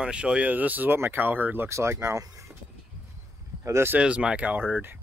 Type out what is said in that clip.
I want to show you, this is what my cow herd looks like now. Now this is my cow herd.